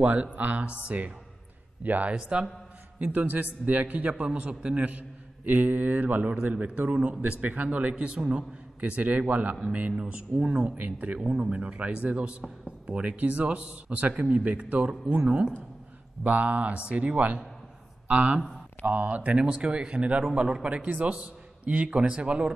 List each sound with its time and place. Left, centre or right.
0.0 s a man's voice: right
2.1 s a man's voice: centre
3.0 s a man's voice: right
6.3 s a man's voice: right
11.1 s a man's voice: centre